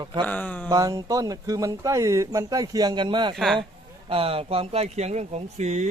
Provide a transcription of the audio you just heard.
ครับ บางต้นคือมันใกล้เคียงกันมากเนาะ ความใกล้เคียงเรื่องของสี